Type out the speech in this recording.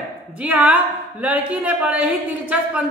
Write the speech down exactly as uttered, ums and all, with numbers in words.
जी हाँ, लड़की ने बड़े ही दिलचस्प।